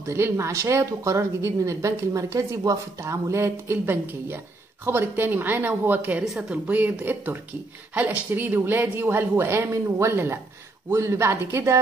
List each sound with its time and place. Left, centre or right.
0.0 s a woman's voice: right